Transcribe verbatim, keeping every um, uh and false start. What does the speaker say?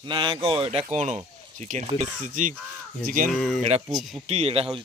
ନା କହ, ଏଇଟା କ'ଣ? ଚିକେନ ଚିକେନ, ଏଇଟା ପୁଟି, ଏଇଟା ହଉଛି।